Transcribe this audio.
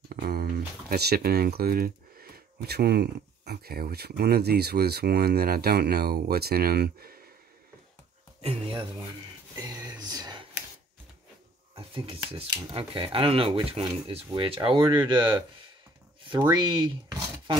That's shipping included. Which one? Okay, which one of these was one that I don't know what's in them. And the other one is, I think it's this one. Okay, I don't know which one is which. I ordered three Funko.